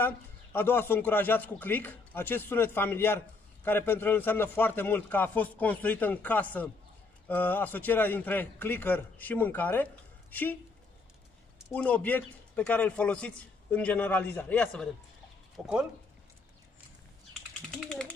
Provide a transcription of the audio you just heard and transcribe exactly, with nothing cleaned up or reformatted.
A doua, să o încurajați cu click, acest sunet familiar care pentru el înseamnă foarte mult, că a fost construit în casă, asocierea dintre clicker și mâncare, și un obiect pe care îl folosiți în generalizare. Ia să vedem. Ocol. Bine.